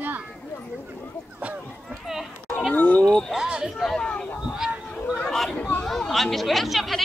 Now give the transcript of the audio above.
Nej, vi skulle helst se, om han.